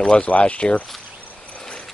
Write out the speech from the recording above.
It was last year.